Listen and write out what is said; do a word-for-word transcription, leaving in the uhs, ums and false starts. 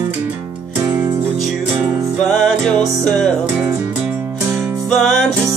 Would you find yourself, find yourself?